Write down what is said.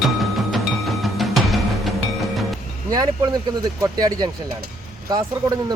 ഞാനിപ്പോൾ നിൽക്കുന്നത് കൊട്ടയാടി ജംഗ്ഷനിലാണ്. കാസർഗോഡ് നിന്ന്